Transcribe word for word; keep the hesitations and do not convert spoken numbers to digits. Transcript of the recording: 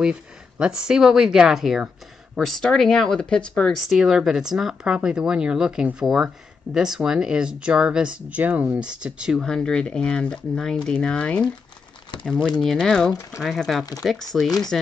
We've, let's see what we've got here. We're starting out with a Pittsburgh Steeler, but it's not probably the one you're looking for. This one is Jarvis Jones to two hundred ninety-nine. And wouldn't you know, I have out the thick sleeves.